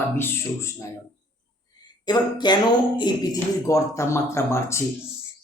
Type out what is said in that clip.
বিশ্ব উষ্ণায়ন। এবার কেন এই পৃথিবীর গড় তাপমাত্রা বাড়ছে?